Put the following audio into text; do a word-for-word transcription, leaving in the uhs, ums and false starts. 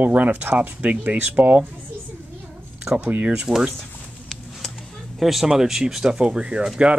Run of Topps Big Baseball, a couple years worth. Here's some other cheap stuff over here. I've got